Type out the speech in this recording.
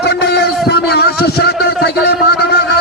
కొండయ్య స్వామి ఆశీస్సులతో సగిలి మాధవ.